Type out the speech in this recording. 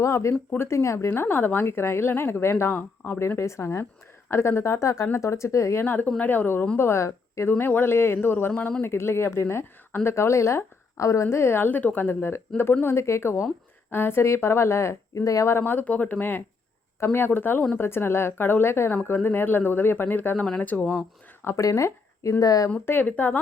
அப்படின்னு கொடுத்தீங்க அப்படின்னா நான் அதை வாங்கிக்கிறேன், இல்லைன்னா எனக்கு வேண்டாம் அப்படின்னு பேசுகிறாங்க. அதுக்கு அந்த தாத்தா கண்ணை தொடச்சிட்டு, ஏன்னா அதுக்கு முன்னாடி அவர் ரொம்ப எதுவுமே ஓடலையே, எந்த ஒரு வருமானமும் எனக்கு இல்லையே அப்படின்னு அந்த கவலையில் அவர் வந்து அழுதுட்டு உட்காந்துருந்தார். இந்த பொண்ணு வந்து கேட்கவும், சரி பரவாயில்ல, இந்த வியாபாரமாவது போகட்டுமே, கம்மியாக கொடுத்தாலும் ஒன்றும் பிரச்சனை இல்லை, கடவுளே நமக்கு வந்து நேரில் இந்த உதவியை பண்ணியிருக்காருன்னு நம்ம நினச்சிக்குவோம் அப்படின்னு இந்த முட்டையை விற்றாதான்.